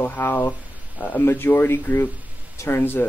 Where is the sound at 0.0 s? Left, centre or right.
Left.